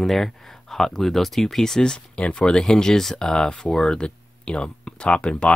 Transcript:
There, hot glued those two pieces. And for the hinges, for the top and bottom.